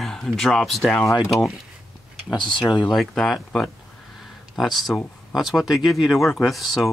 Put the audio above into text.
Drops down. I don't necessarily like that, but that's what they give you to work with, so.